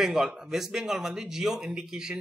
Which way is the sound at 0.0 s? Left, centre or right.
Centre.